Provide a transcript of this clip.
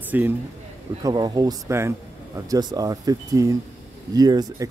Seen, we cover a whole span of just our 15 years.